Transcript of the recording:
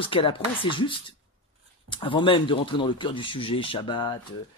Qu'elle apprend, c'est juste, avant même de rentrer dans le cœur du sujet, Shabbat,